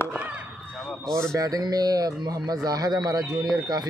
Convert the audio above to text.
और बैटिंग में मोहम्मद जाहिद हमारा जूनियर काफ़ी।